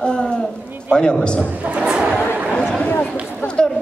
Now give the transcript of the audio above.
Понятно все.